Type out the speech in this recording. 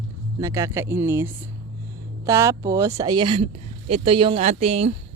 Nakakainis. Tapos, ayan, ito yung ating